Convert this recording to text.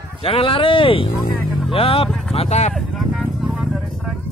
Jangan lari. Yap, mantap.